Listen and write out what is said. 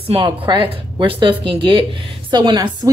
Small crack where stuff can get. So when I sweep